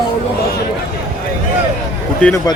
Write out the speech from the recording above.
குட்டின்னு.